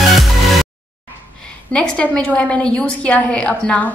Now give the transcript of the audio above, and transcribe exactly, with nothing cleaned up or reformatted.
Next step में जो है मैंने यूज़ किया है अपना।